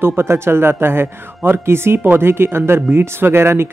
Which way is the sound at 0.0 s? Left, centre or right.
Right.